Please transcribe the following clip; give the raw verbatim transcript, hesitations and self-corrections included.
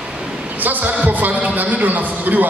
Sasa alipofariki na mimi ndo nafunguliwa.